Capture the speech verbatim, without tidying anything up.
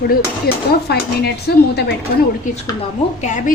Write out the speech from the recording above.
ఇప్పుడు ఒక five minutes మూత పెట్టుకొని ఉడికించుకుందాము. క్యాబేజ్.